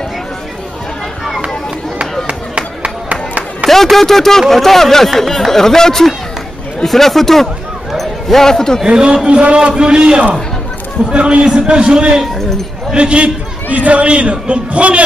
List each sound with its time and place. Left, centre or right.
2.2 s a sound: right
3.6 s speech: centre
8.8 s a man's voice: right
13.7 s a man's voice: right